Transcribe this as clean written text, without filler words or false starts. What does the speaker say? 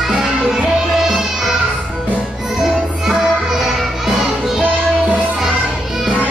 And the red, red hats. The boots are black and the hair is set.